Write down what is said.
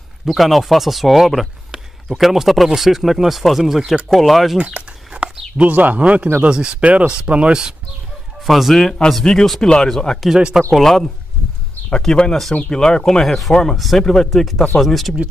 Do canal Faça Sua Obra. Eu quero mostrar para vocês como é que nós fazemos aqui a colagem dos arranques, né, das esperas, para nós fazer as vigas e os pilares. Aqui já está colado, aqui vai nascer um pilar. Como é reforma, sempre vai ter que estar fazendo esse tipo de